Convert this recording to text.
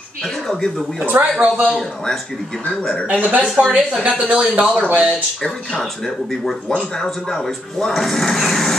I think I'll give the wheel. That's right, Robo. I'll ask you to give me a letter. And the best part is I've got the $1 million wedge. Every consonant will be worth $1,000 plus.